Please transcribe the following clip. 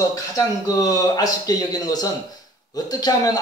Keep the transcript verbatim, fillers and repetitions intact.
가장 그 아쉽게 여기는 것은 어떻게 하면.